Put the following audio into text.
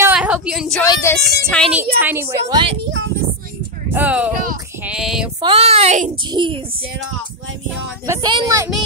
I hope you enjoyed this tiny, tiny, wait, what? Me on the swing first. Oh, okay, fine, jeez. Get off. Let me on the But then let me.